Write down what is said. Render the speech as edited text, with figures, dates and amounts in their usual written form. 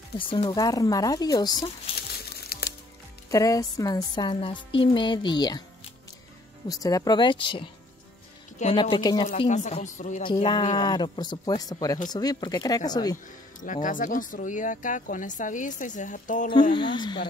Es un lugar maravilloso. 3 manzanas y media. Usted aproveche. Una pequeña finca. Claro, por supuesto, por eso subí. ¿Por qué cree que subí? La casa construida acá con esta vista y se deja todo lo demás para.